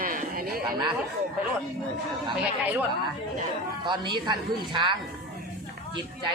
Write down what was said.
อันนี้ ฟังนะ ไปรวด ไปไกลๆรวด ตอนนี้ท่านพึ่งช้าง จิตใจ